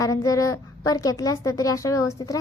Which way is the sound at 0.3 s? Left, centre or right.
Centre.